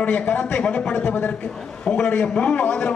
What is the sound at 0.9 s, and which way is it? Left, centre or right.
Speech, left.